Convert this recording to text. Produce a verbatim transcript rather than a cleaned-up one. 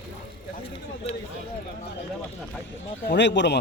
অনেক বড় মাছ।